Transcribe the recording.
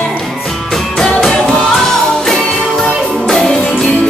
Well, they won't be waiting when they get.